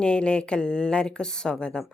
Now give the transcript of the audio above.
ലേക്ക് എല്ലാവർക്കും സ്വാഗതം.